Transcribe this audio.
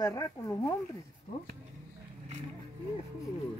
Berraco los hombres. ¿No? Hijo.